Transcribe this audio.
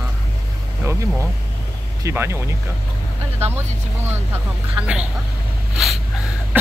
여기 뭐 비 많이 오니까. 근데 나머지 지붕은 다 그럼 간 건가?